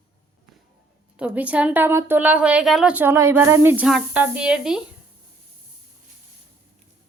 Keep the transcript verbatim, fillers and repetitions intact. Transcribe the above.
তো বিছানটা আমার তোলা হয়ে গেল, চলো এবার আমি ঝাঁটটা দিয়ে দিই।